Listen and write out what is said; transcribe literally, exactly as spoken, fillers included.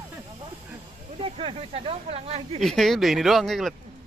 Udah cuma bisa doang pulang lagi. Iya, udah ini doang ya.